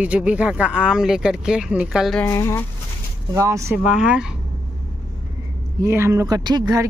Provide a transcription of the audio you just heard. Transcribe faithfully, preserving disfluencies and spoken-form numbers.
बीजू बीघा का आम लेकर के निकल रहे हैं गांव से बाहर। ये हम लोग का ठीक घर।